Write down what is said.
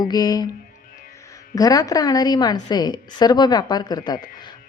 फुगे. घरात राहणारी माणसे सर्व व्यापार करतात.